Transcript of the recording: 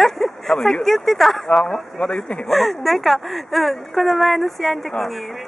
多分さっき言ってた。あ、まだ言ってへん。なんか、うん、この前の試合の時に。